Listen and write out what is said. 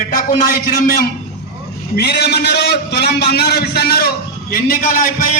పెట్టకుండా ఇచ్చినాం మేము. మీరేమన్నారు? తులం బంగారం ఇస్తున్నారు. ఎన్నికలు అయిపోయి.